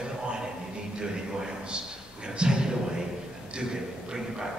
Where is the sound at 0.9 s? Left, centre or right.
Centre.